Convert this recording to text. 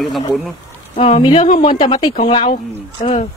เรื่องข้างบนนู้น อ๋อมีเรื่องข้างบนจะมาติดของเรา เออ